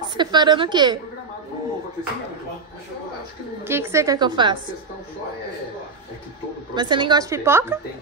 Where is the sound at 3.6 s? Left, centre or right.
Centre.